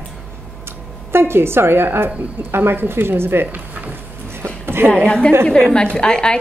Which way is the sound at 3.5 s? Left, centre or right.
Right.